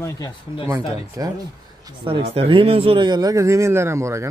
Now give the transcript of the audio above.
Tumankaniki. Starexda remen so'raganlarga remenlar ham bor ekan.